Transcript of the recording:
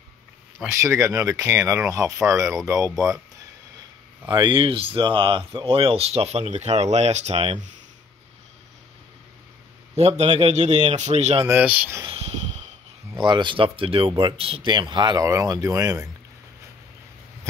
I should have got another can. I don't know how far that'll go, but I used the oil stuff under the car last time. Yep, then I got to do the antifreeze on this. A lot of stuff to do, but it's damn hot out. I don't want to do anything.